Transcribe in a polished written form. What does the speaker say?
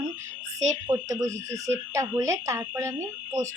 Save করতে বসেছি, সেভটা হলে তারপরে আমি পোস্ট।